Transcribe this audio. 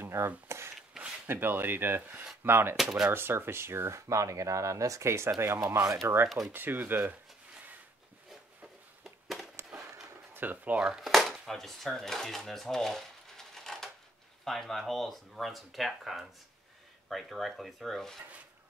Or the ability to mount it to whatever surface you're mounting it on. On this case, I think I'm gonna mount it directly to the floor. I'll just turn this using this hole, find my holes, and run some Tapcons right directly through.